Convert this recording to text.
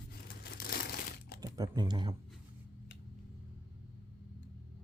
แต่แป๊บหนึ่งนะครับ